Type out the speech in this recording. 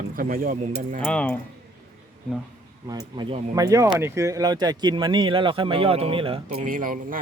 ค่อยมาย่อมุมด้านหน้า อ้าวเนาะ มาย่อมุม มาย่อนี่คือเราจะกินมานี่แล้วเราค่อยมาย่อตรงนี้เหรอ ตรงนี้เราน่า